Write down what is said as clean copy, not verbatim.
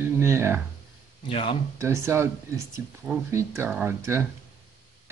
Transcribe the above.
Mehr. Ja. Deshalb ist die Profitrate.